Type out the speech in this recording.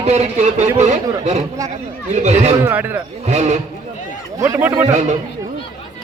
ಕೇಳ್ಕೊಳ್ತೀವಿ. ಬರ್ರಿ. ಇಲ್ಲಿ ಬರ್ರಿ. ಆಡಿದ್ರ. ಹಲೋ. ಮುಟ್ಟು ಮುಟ್ಟು ಮುಟ್ಟು. ಹಲೋ.